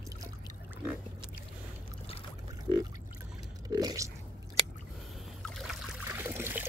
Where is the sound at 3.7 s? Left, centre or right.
Centre.